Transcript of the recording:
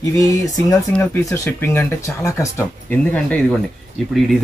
ఇవి single single piece shipping అంటే చాలా కష్టం. ఎందుకంటే ఇదిగోండి ఇప్పుడు ఈ డిజైన్.